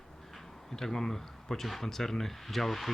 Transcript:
I tak mamy pociąg pancerny, działo.